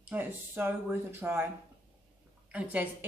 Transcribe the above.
It is so worth a try. It's as